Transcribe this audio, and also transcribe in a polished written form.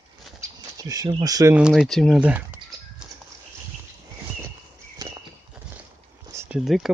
Еще машину найти надо. Следы.